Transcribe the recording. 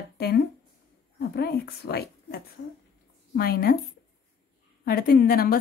10, அப்புறம் XY, that's minus. அடுத்து இந்த நம்பர்ஸ்.